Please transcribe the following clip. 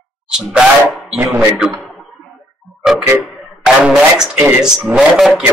So that you may do. Okay, and next is never keep.